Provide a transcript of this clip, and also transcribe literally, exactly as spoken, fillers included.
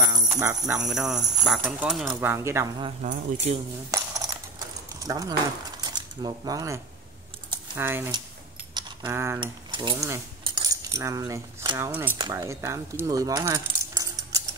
Vàng bạc đồng rồi đó, bạc không có nhưng mà vàng với đồng ha, nó huy chương nữa. Đóng nữa ha. Một món này, hai này, ba này, bốn này, năm này, sáu này, bảy, tám, chín, mười món ha.